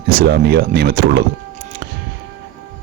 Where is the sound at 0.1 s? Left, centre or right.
Right.